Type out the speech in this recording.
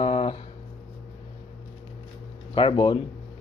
Carbon.